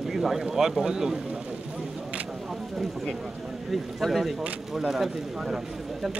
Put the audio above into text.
और बहुत लोग। चलते जाइए, चलते जाइए।